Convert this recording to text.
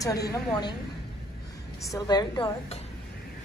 Early in the morning, still very dark.